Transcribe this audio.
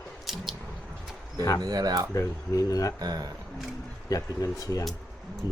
เจอเนื้อแล้ว เดินนี่เนื้อ อ่า อยากกินกันเชียง